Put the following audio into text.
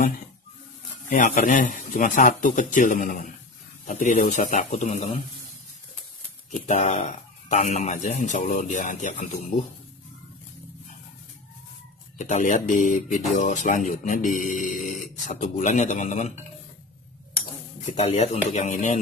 Ini akarnya cuma satu kecil teman-teman, tapi tidak usah takut teman-teman, kita tanam aja, insya Allah dia nanti akan tumbuh. Kita lihat di video selanjutnya di 1 bulan ya teman-teman. Kita lihat untuk yang ini.